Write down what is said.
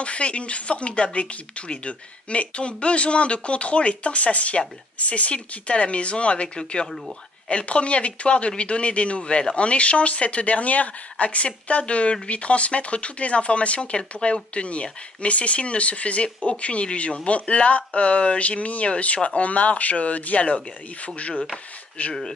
Fait une formidable équipe tous les deux. Mais ton besoin de contrôle est insatiable. Cécile quitta la maison avec le cœur lourd. Elle promit à Victoire de lui donner des nouvelles. En échange, cette dernière accepta de lui transmettre toutes les informations qu'elle pourrait obtenir. Mais Cécile ne se faisait aucune illusion. Bon, là, j'ai mis en marge dialogue. Il faut que je